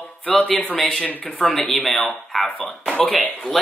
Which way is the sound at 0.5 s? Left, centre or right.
Left.